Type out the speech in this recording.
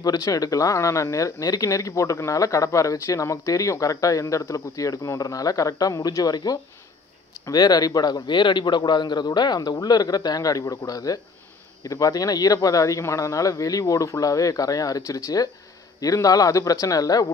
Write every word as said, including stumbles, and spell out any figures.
பறிச்சும் எடுக்கலாம். ஆனால் நான் நெ நெருக்கி நெருக்கி போட்டிருக்கனால கடப்பாரை வச்சு நமக்கு தெரியும் கரெக்டாக எந்த இடத்துல குத்தி எடுக்கணுன்றனால கரெக்டாக முடிஞ்ச வரைக்கும் வேர் அடிபடாகும். வேர் அடிபடக்கூடாதுங்கிறத விட அந்த உள்ளே இருக்கிற தேங்காய் அடிபடக்கூடாது. இது பார்த்திங்கன்னா ஈரப்பதம் அதிகமானதுனால வெளி ஓடு ஃபுல்லாகவே கரையாக அரிச்சிருச்சு. இருந்தாலும் அது பிரச்சனை இல்லை.